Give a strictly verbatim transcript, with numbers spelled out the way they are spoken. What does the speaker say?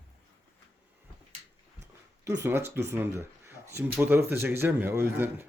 Dursun, açık dursun amca. Şimdi fotoğraf da çekeceğim ya, o yüzden.